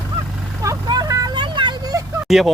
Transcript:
บอกโบราณเล่นอะไรดิ เฮียผม